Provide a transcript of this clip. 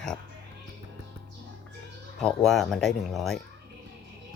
ครับ เพราะว่ามันได้ 100